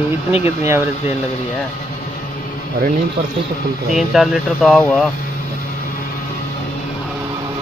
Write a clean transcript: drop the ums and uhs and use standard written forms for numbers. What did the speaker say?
इतनी कितनी एवरेज देने लग रही है? अरे नहीं, परसों ही तो फुल 3-4 लीटर तो आओगा।